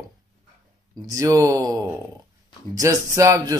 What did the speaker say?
जो जज साहब जो।